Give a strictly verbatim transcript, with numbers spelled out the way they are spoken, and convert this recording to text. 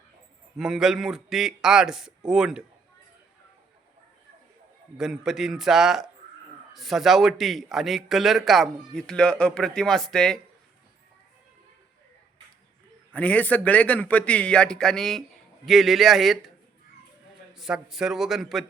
Mangalmurti arts ओंड. गणपतींचा सजावटी आणि colour काम इथलं अप्रतिम असतंय. आणि हे सगळे गणपती या ठिकाणी गेलेले आहेत. सर्व गणपती.